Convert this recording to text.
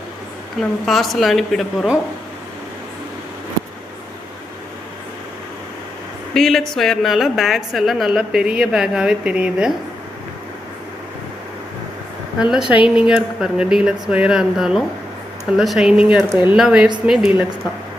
நம்ம பார்சல் அனுப்பிட போகிறோம். Deluxe ஒயர்னால packs எல்லாம் நல்லா பெரிய பேக்காகவே தெரியுது. நல்லா ஷைனிங்காக இருக்குது பாருங்கள். டீலக்ஸ் ஒயராக இருந்தாலும் நல்லா ஷைனிங்காக இருக்கும். எல்லா ஒயர்ஸுமே டீலக்ஸ் தான்.